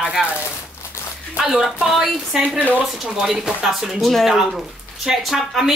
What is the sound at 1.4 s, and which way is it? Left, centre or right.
Speech, centre.